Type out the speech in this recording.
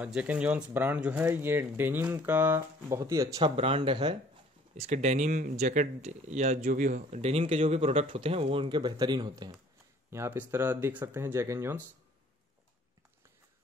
Jack and Jones brand जो है ये डेनिम का बहुत ही अच्छा ब्रांड है। इसके डेनिम जैकेट या जो भी डेनिम के जो भी प्रोडक्ट होते हैं वो उनके बेहतरीन होते हैं। यहाँ आप इस तरह देख सकते हैं जैक एंड जोन्स।